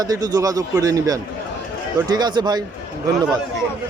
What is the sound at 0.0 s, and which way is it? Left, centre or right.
Speech, centre.